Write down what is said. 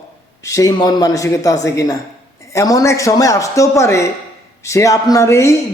সেই মন মানসিকতা আছে কিনা। এমন এক সময় আসতেও পারে সে আপনার এই।